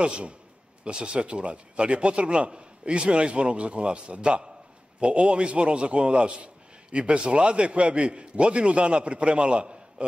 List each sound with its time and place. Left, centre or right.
0.0 s a man's voice: right